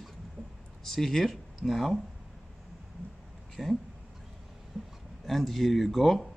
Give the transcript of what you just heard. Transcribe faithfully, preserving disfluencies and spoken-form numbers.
See here now. Okay, and here you go.